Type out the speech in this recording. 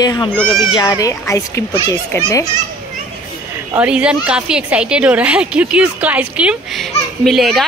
हम लोग अभी जा रहे हैं ice cream purchase करने और ईज़ान काफ़ी एक्साइटेड हो रहा है क्योंकि उसको आइसक्रीम मिलेगा।